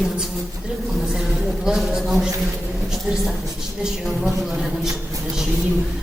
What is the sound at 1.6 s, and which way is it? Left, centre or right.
Speech, centre.